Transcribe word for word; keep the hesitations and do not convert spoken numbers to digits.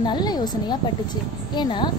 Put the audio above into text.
நல்ல யோசனையா பட்டுச்சு. ஏன்னா